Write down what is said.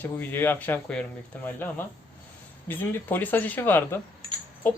Bu videoyu akşam koyarım büyük ihtimalle ama bizim bir polis açışı vardı. O